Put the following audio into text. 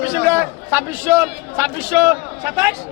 2600, 2600, 27।